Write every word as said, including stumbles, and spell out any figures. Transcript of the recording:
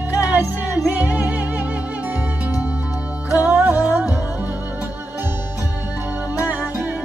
가슴이 고운.